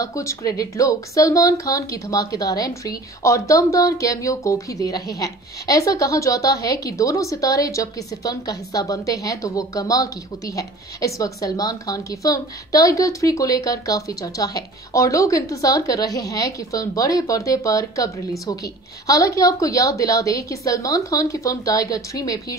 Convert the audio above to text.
कुछ क्रेडिट लोग सलमान खान की धमाकेदार एंट्री और दमदार कैमियो को भी दे रहे हैं। ऐसा कहा जाता है कि दोनों सितारे जब किसी फिल्म का हिस्सा बनते हैं तो वो कमाल की होती है। इस वक्त सलमान खान की फिल्म टाइगर 3 को लेकर काफी चर्चा है और लोग इंतजार कर रहे हैं कि फिल्म बड़े पर्दे पर कब रिलीज होगी। हालांकि आपको याद दिला दें कि सलमान खान की फिल्म टाइगर 3 में भी।